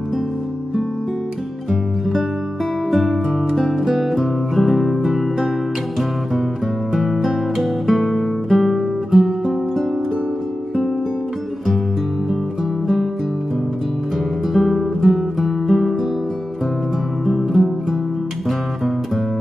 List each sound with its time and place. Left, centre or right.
1.7 s music: centre
7.0 s music: centre
12.8 s music: centre
14.5 s music: centre
17.3 s music: centre